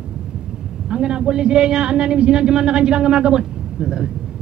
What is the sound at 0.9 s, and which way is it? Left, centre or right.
A man's voice, right.